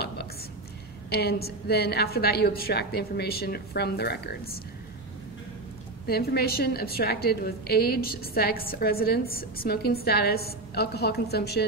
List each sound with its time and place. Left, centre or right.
1.1 s a woman's voice: left
6.0 s a woman's voice: left